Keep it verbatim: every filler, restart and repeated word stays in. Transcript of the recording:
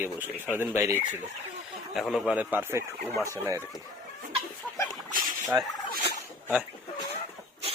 বসলো, সারাদিন বাইরেই ছিল, এখনো মানে পারফেক্ট উম আসে না আর কি। আয় আয়।